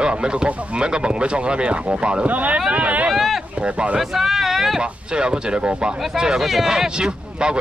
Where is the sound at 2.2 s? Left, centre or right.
Right.